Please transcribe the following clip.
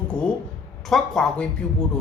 ကိုထွက်ခွာခွင့်ပြုဖို့။